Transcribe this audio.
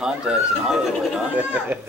Contacts in Hollywood, huh?